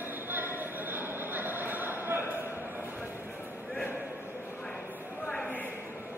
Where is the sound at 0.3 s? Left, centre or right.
Right.